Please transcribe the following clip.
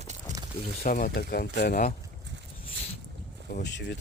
Że sama taka antena, a właściwie.